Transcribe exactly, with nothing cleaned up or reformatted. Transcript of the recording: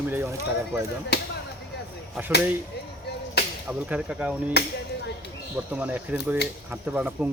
মিলেই অনেক টাকার প্রয়োজন। আসলেই আবুল খায়ের কাকা উনি বর্তমানে অ্যাক্সিডেন্ট করে হাঁটতে পারে না, পঙ্গু।